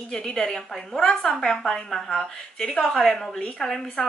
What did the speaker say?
Jadi dari yang paling murah sampai yang paling mahal. Jadi kalau kalian mau beli, kalian bisa